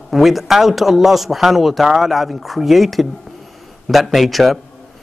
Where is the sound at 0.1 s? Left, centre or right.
Centre.